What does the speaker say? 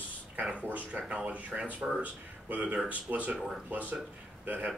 Kind of forced technology transfers, whether they're explicit or implicit, that have